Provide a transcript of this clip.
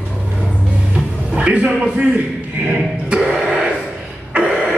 إذا وفيه.